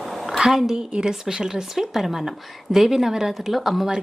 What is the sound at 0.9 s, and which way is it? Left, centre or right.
Speech, right.